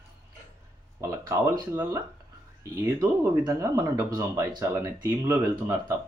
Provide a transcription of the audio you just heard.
వాళ్ళకి కావాల్సిందల్లా ఏదో ఒక విధంగా మనం డబ్బు సంపాదించాలనే థీమ్లో వెళ్తున్నారు తప్ప.